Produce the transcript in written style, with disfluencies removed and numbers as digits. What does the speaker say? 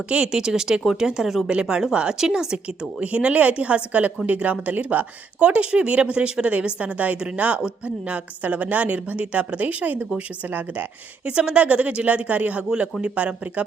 ಇತ್ತೀಚೆಗಷ್ಟೇ ಕೋಟ್ಯಾಂತರ ರು ಬೆಲೆ ಬಾಳುವ ಚಿನ್ನ ಸಿಕ್ಕಿತು. ಈ ಹಿನ್ನೆಲೆ ಐತಿಹಾಸಿಕ ಲಕ್ಕುಂಡಿ ಗ್ರಾಮದಲ್ಲಿರುವ ಕೋಟೆಶ್ರೀ ವೀರಭದ್ರೇಶ್ವರ ದೇವಸ್ಥಾನದ ಎದುರಿನ ಉತ್ಪನ್ನ ಸ್ಥಳವನ್ನು ನಿರ್ಬಂಧಿತ ಪ್ರದೇಶ ಎಂದು ಘೋಷಿಸಲಾಗಿದೆ. ಈ ಸಂಬಂಧ ಗದಗ ಜಿಲ್ಲಾಧಿಕಾರಿ ಹಾಗೂ ಲಕ್ಕುಂಡಿ ಪಾರಂಪರಿಕ